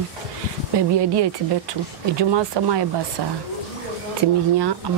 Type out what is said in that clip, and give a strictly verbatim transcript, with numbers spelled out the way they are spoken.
Baabi a yɛde yɛn ti bɛto, adwuma asɛm ayɛ basaa, nti mehia.